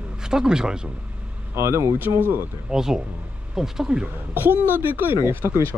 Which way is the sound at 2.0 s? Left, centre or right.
Right.